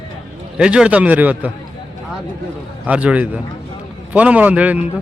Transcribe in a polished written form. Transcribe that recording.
ಎಷ್ಟು ಜೋಡಿ ತಂದಿದ್ದೀರಿ ಇವತ್ತು? ಆರು ಜೋಡಿ ಇದೆ. ಫೋನ್ ನಂಬರ್ ಒಂದು ಹೇಳಿ ನಿಮ್ಮದು.